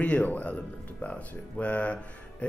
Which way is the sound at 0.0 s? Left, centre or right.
Left.